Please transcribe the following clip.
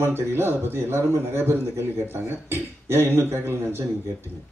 தெரியல. அதை பற்றி எல்லாருமே நிறைய பேர் இந்த கேள்வி கேட்டாங்க. ஏன் இன்னும் கேட்கலன்னு நினச்சா நீங்கள் கேட்டீங்க.